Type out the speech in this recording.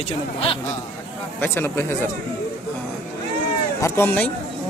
95,000। আর কম নাই?